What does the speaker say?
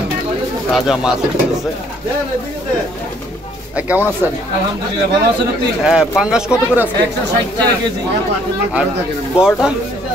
তাজা মাছ উঠতেছে। কেমন আছেন? আলহামদুলিল্লাহ, ভালো আছেন আপনি? হ্যাঁ, পাঙ্গাস কত করে আজকে? 160 টাকা কেজি। আর বড়টা?